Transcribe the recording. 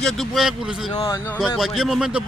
Tú puedes cruzar. No, no, cualquier momento.